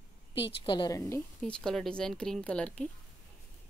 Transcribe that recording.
Peach colour అండి, peach colour design cream కలర్కి.